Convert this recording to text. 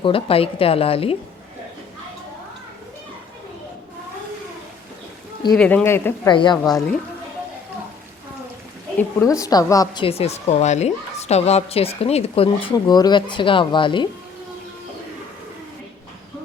కూడా పైకి తేలాలి. ఈ విధంగా అయితే ఫ్రై అవ్వాలి. ఇప్పుడు స్టవ్ ఆఫ్ చేసేసుకోవాలి. స్టవ్ ఆఫ్ చేసుకుని ఇది కొంచెం గోరువెచ్చగా అవ్వాలి.